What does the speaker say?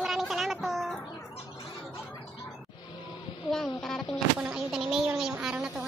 Maraming salamat po. Yan, kararating lang po ng ayuda ni Mayor ngayong araw na to.